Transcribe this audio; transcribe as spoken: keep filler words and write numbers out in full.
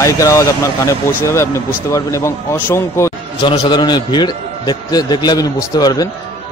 মাইকের আওয়াজ আপনার কানে পৌঁছে যাবে, আপনি বুঝতে পারবেন। এবং অসংখ্য জনসাধারণের ভিড় দেখতে দেখলে আপনি বুঝতে পারবেন।